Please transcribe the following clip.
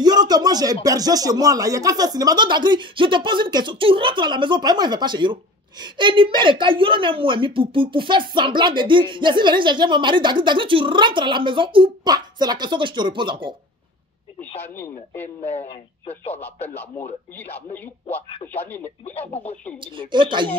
Yoro que moi j'ai hébergé chez moi là, il n'y a qu'à faire cinéma. Donc Dagri, je te pose une question. Tu rentres à la maison, pas moi, il ne va pas chez Yoro. Et ni Yoro n'est moi mis pour faire semblant de dire, il y a si venu chercher mon mari Dagri, Dagri, tu rentres à la maison ou pas? C'est la question que je te repose encore. Janine, mais c'est ça qu'on appelle l'amour. Il a mis quoi? Janine, Et quand